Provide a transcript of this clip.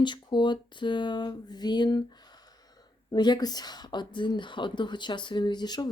Кот, він, ну, якось одного часу він відійшов.